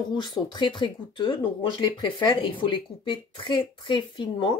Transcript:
Rouges sont très très goûteux, donc moi je les préfère et il faut les couper très très finement.